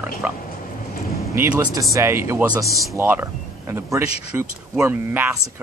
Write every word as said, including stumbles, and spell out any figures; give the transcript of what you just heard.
From. Needless to say, it was a slaughter, and the British troops were massacred.